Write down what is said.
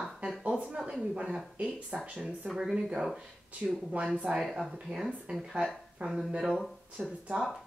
And ultimately we want to have 8 sections, so we're going to go to one side of the pants and cut from the middle to the top.